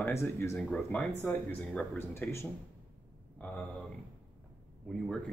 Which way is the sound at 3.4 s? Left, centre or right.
Centre.